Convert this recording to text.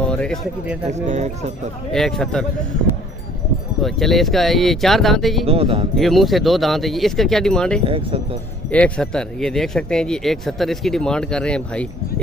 और इसका की रेट? 170। 170। तो चले, इसका ये चार दांत है जी? दो दांत। ये मुंह से दो दांत है जी। इसका क्या डिमांड है? 170। 170। ये देख सकते हैं जी, 170 इसकी डिमांड कर रहे हैं भाई।